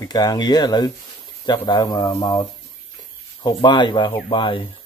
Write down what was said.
ពីការងារឥឡូវចាប់ផ្ដើមមកហូបបាយបាទហូបបាយ។